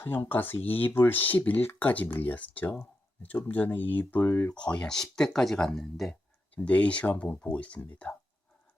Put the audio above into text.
천연가스 2불 11까지 밀렸죠. 좀 전에 2불 거의 한 10대까지 갔는데 지금 4시간 봉을 보고 있습니다.